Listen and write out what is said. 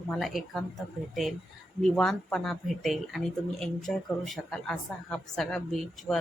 तुम्हाला एकांत भेटेल, निवांतपणा भेटेल आणि तुम्ही एन्जॉय करू शकाल असा हा सगळा बीचवर.